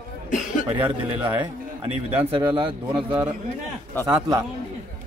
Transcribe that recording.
परिहार दिलेला आहे आणि विधानसभेला 2007ला.